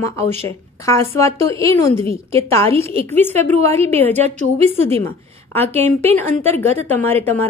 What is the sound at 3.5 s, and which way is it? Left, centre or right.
A woman's voice, right.